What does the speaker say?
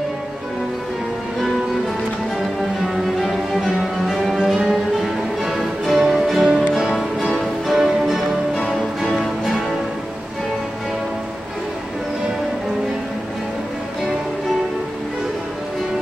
(no speech)